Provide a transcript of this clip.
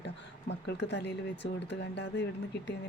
മക്കൾക്ക് തലയിൽ വെച്ച് കൊടുത്ത് കണ്ട് അത് എവിടുന്ന് കിട്ടി.